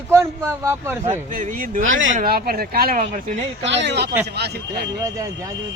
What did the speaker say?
કોણ વાપરશે? ઈ દોરી પણ વાપરશે, કાલે વાપરશે નહીં? કાલે વાપરશે, વાસી. જોવા જાય જ્યાં.